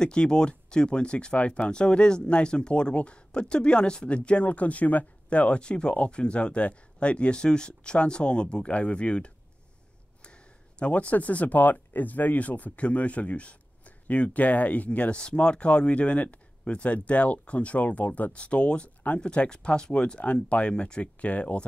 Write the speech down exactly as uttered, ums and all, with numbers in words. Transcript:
The keyboard, two point six five pounds. So it is nice and portable, but to be honest, for the general consumer, there are cheaper options out there, like the ASUS Transformer Book I reviewed. Now what sets this apart, it's very useful for commercial use. You get, you can get a smart card reader in it with a Dell Control Vault that stores and protects passwords and biometric uh, authentication.